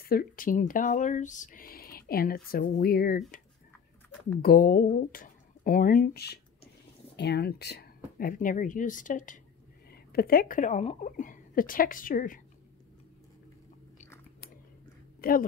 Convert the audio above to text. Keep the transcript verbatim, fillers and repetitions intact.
thirteen dollars, and it's a weird gold orange, and I've never used it. But that could almost, the texture, that looks